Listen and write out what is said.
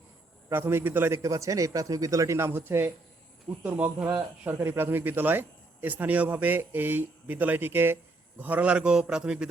প্রাথমিক বিদ্যালয় দেখতে পাচ্ছেন। এই প্রাথমিক বিদ্যালয়টির নাম হচ্ছে উত্তর মগধরা সরকারি প্রাথমিক বিদ্যালয়। স্থানীয়ভাবে এই বিদ্যালয়টিকে ঘরলার্গ প্রাথমিক বিদ্যালয়।